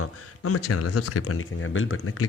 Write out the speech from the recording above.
நம்ம சேனலை சப்ஸ்கிரைப் பண்ணிக்கோங்க, பெல் பட்டனை கிளிக்.